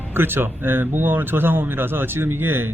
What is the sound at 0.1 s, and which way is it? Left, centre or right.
Speech, right.